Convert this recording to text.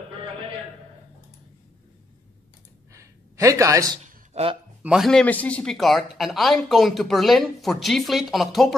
Hey guys, my name is CCP Garg and I'm going to Berlin for Gfleet on October